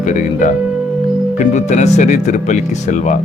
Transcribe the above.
பெறுகின்றார். பின்பு தினசரி திருப்பலிக்கு செல்வார்.